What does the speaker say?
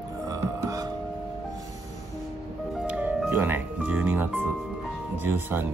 今日はね、12月13